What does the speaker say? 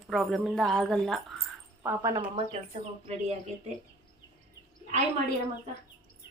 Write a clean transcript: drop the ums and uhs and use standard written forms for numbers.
ಪ್ರಾಬ್ಲಮಿಂದ ಆಗಲ್ಲ. ಪಾಪ ನಮ್ಮಮ್ಮ ಕೆಲ್ಸಕ್ಕೆ ಹೋಗಿ ರೆಡಿ ಆಗೈತೆ. ಆಯ್ ಮಾಡಿ ನಮ್ಮಕ್ಕ.